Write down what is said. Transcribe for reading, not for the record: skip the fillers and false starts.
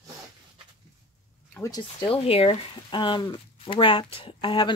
Which is still here, wrapped.